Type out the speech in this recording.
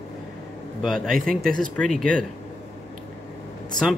But I think this is pretty good. Some